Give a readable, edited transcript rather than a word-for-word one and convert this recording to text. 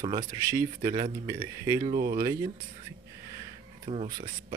A Master Chief del anime de Halo Legends. ¿Sí? Tenemos a.